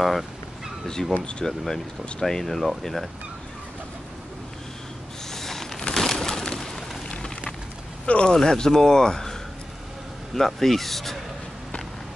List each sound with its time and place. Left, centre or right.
0.0 s speech: centre
5.3 s a sound: centre
5.9 s bird: centre
8.3 s speech: centre